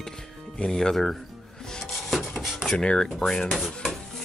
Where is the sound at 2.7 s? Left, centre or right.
Centre.